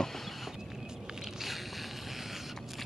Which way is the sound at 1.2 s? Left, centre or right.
Centre.